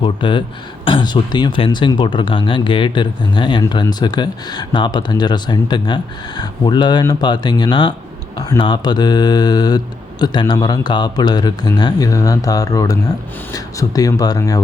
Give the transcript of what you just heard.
போட்டு சுற்றியும் ஃபென்சிங் போட்டிருக்காங்க. கேட் இருக்குங்க என்ட்ரன்ஸுக்கு. 45.5 சென்ட்டுங்க. உள்ளன்னு பார்த்தீங்கன்னா 40 தென்னை மரம் காப்பில் இருக்குங்க. இதுதான் தார் ரோடுங்க. சுற்றியும் பாருங்கள்.